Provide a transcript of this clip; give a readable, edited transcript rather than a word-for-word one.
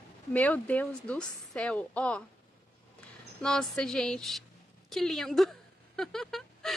Meu Deus do céu, ó. Nossa, gente, que lindo.